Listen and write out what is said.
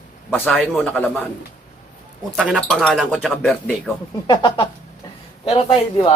Basahin mo, nakalaman. Putang ina pangalan ko tsaka birthday ko. Pero tayo, di ba?